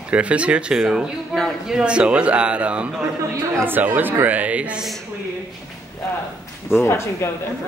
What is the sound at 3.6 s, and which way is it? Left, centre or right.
Speech, right.